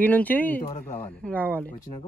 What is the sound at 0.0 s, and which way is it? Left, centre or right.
Speech, centre.